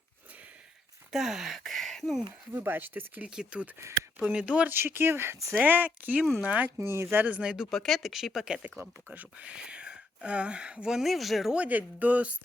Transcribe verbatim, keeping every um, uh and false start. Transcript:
Так, ну, ви бачите, скільки тут помідорчиків. Це кімнатні. Зараз знайду пакетик, ще й пакетик вам покажу. Вони вже родять до.